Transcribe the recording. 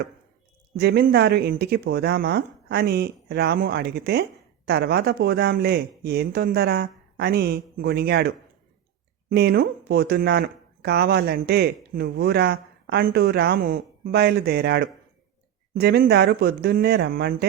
జమీందారు ఇంటికి పోదామా అని రాము అడిగితే, తర్వాత పోదాంలే, ఏం తొందర అని గొణిగాడు. నేను పోతున్నాను, కావాలంటే నువ్వురా అంటూ రాము బయలుదేరాడు. జమీందారు పొద్దున్నే రమ్మంటే.